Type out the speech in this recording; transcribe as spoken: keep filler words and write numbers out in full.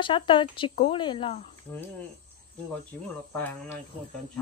Sao tớ chỉ cố lên là. Ừ, nhưng có chỉ một tàng này không chọn.